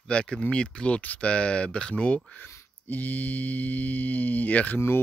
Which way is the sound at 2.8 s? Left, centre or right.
Left.